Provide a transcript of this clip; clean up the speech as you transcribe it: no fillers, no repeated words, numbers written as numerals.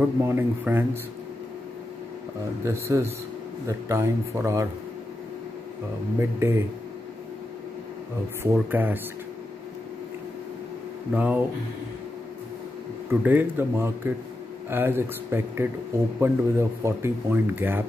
Good morning, friends. This is the time for our midday forecast. Now, today the market, as expected, opened with a 40-point gap.